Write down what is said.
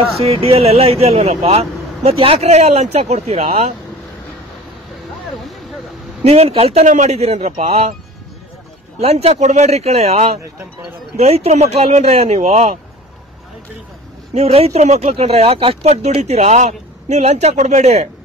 C DL ಎಲ್ಲ ಇದೆ ಅಲ್ವೇನಪ್ಪ? ಮತ್ತೆ ಯಾಕ್ರಯ್ಯ ಲಂಚ ಕೊಡ್ತೀರಾ? ನೀವೇನ್ ಕಳ್ತನ ಮಾಡಿದೀರೇನ್ರಪ್ಪ? ಲಂಚ ಕೊಡ್ಬೇಡ್ರಿ ಕಣಯ್ಯ. ರೈತರ ಮಕ್ಳು ಅಲ್ವೇನ್ರಯ್ಯ ನೀವು? ನೀವು ರೈತರ ಮಕ್ಳು ಕಣ್ರಯ್ಯ, ಕಷ್ಟಪಟ್ಟು ದುಡಿತೀರಾ, ನೀವು ಲಂಚ ಕೊಡ್ಬೇಡಿ.